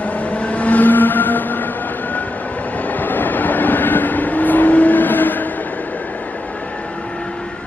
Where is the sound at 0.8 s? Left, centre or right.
Left.